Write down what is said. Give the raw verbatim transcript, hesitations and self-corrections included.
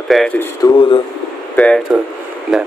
Perto de tudo, perto da